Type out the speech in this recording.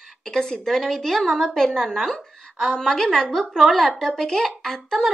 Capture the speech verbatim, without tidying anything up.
ඒක සිද්ධ වෙන විදිය මම පෙන්නන්නම්. මගේ MacBook Pro laptop එකේ ඇත්තම.